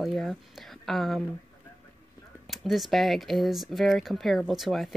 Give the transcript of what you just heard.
This bag is very comparable to, I